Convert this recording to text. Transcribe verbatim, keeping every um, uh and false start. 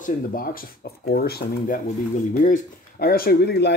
In the box, of course. I mean, that would be really weird. I also really like.